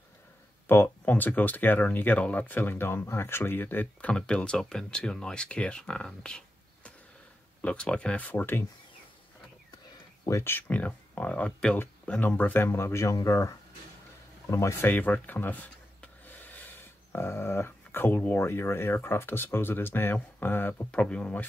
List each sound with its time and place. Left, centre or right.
0.8 s speech: left
10.4 s speech: left
14.9 s a sound: left
17.2 s speech: left
20.8 s speech: centre